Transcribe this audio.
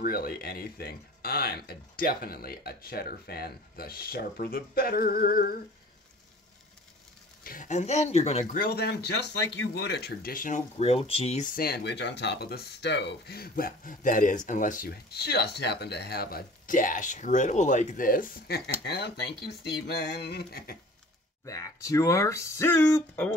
Really anything. I'm definitely a cheddar fan. The sharper the better. And then you're going to grill them just like you would a traditional grilled cheese sandwich on top of the stove. Well, that is, unless you just happen to have a dash griddle like this. Thank you, Stephen. Back to our soup. Oh.